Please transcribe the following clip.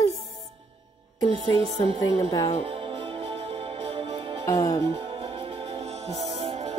Was gonna say something about this.